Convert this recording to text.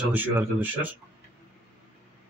Çalışıyor arkadaşlar.